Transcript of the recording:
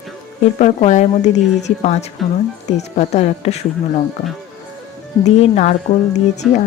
এরপর কড়াইয়ের মধ্যে দিয়ে দিয়েছি 5 ফোড়ন, তেজপাতা আর একটা শুকনো লঙ্কা দিয়ে নারকোল দিয়েছি। আর